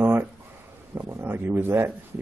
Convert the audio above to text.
Night. Don't want to argue with that.